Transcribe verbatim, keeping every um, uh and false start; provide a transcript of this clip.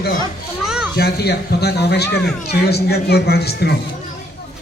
జాతీయ పతాక ఆవిష్కరణ చేయవలసిందిగా కోరి ప్రార్థిస్తున్నాం.